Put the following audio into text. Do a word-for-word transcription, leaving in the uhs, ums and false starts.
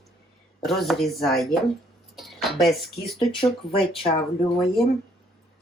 Розрізаємо, без кісточок вичавлюємо.